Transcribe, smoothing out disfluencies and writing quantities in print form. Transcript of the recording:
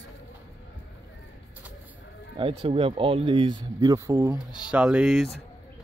All right, so we have all these beautiful chalets.